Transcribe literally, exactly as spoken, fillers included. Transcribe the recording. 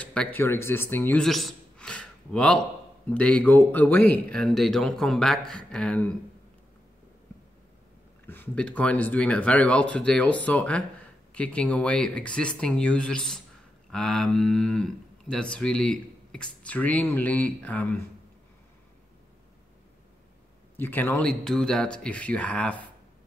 Expect your existing users? Well, they go away and they don't come back. And Bitcoin is doing that very well today also, eh? Kicking away existing users. Um, that's really extremely, um, you can only do that if you have